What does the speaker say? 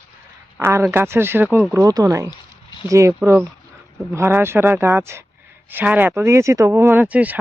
আর গাছের সেরকম গ্রোথও নাই যে পুরো ভরা সরা গাছ। সার এত দিয়েছি তবু মনে হচ্ছে।